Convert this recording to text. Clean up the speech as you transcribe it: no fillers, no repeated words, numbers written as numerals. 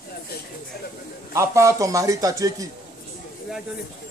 À part ton mari, t'as tué qui?